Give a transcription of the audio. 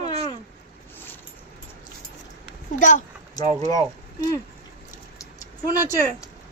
দাও। দাও দাও। ফোন আছে।